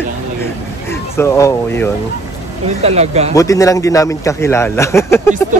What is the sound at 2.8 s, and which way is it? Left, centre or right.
Speech, right.